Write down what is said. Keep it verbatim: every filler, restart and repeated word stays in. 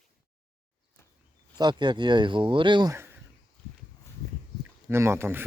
Так як я і говорив, нема там.